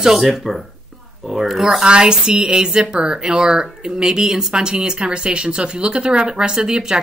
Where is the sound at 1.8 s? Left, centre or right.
Right.